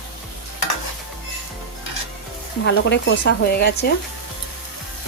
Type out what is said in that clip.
ভালো করে কষা হয়ে গেছে।